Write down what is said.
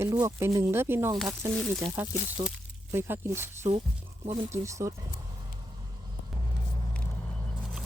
ลวกไปนึ่งเด้อพี่น้องผักชนิดนี้จ้ะผักกินสดไปผักกินสุกว่ามันกินสด